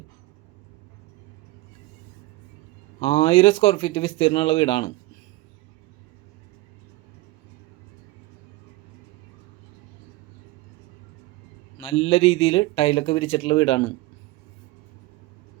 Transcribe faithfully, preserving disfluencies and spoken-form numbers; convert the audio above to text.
ആയിരം square feet വിസ്തീർണമുള്ള വീടാണ്. നല്ല രീതിയിൽ ടൈലൊക്കെ വിരിച്ചിട്ടുള്ള വീടാണ്.